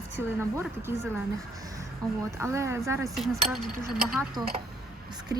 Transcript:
Цілий набор таких зелених. От. Але зараз їх насправді дуже багато скрізь.